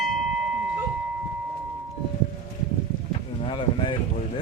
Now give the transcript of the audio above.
இது மேலே விநாயகர் கோயில்.